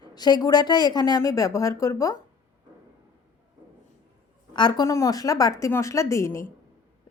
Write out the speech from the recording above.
সেই গুঁড়াটাই এখানে আমি ব্যবহার করব। আর কোনো মশলা, বাড়তি মশলা দিইনি।